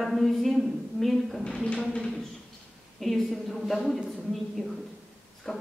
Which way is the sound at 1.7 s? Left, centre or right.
Centre.